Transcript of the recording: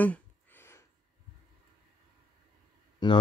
No.